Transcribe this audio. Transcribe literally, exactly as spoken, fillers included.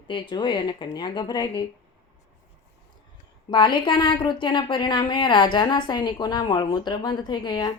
તે જોઈ અને કન્યા ગભરાઈ ગઈ. બાલિકાના આ કૃત્યના પરિણામે રાજાના સૈનિકોના મળમૂત્ર બંધ થઈ ગયા.